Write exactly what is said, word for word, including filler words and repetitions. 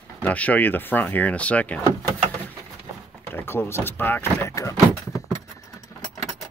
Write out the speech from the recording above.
And I'll show you the front here in a second. I close this box back up.